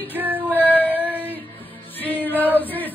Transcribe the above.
Can wait. She knows it's.